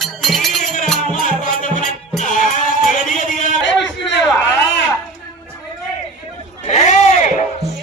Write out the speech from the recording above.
విష్ణుదేవా. ఏయ్!